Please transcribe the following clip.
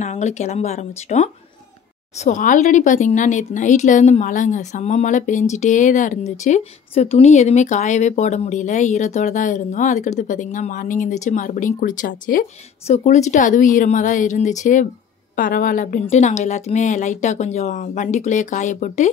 நாங்களும் கிளம்ப ஆரம்பிச்சிட்டோம். ஸோ ஆல்ரெடி பார்த்திங்கன்னா நேற்று நைட்லேருந்து மழைங்க, செம்ம மழை பெஞ்சிட்டே தான் இருந்துச்சு. ஸோ துணி எதுவுமே காயவே போட முடியல, ஈரத்தோடு தான் இருந்தோம். அதுக்கடுத்து பார்த்திங்கன்னா மார்னிங் இருந்துச்சு, மறுபடியும் குளிச்சாச்சு. ஸோ குளிச்சுட்டு அதுவும் ஈரமாக தான் இருந்துச்சு. பரவாயில்ல அப்படின்ட்டு நாங்கள் எல்லாத்தையுமே லைட்டாக கொஞ்சம் வண்டிக்குள்ளேயே காய போட்டு.